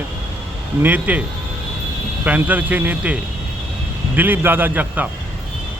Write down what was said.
नेते, पॅन्थरचे नेते दिलीपदादा जगताप.